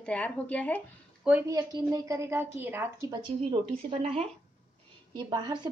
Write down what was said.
तैयार हो गया है। कोई भी यकीन नहीं करेगा कि ये रात की बची हुई रोटी से बना है। ये बाहर से।